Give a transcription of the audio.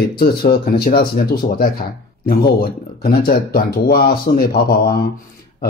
这个车可能其他的时间都是我在开，然后我可能在短途啊、市内跑跑啊。